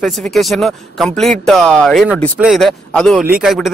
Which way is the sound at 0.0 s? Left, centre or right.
Centre.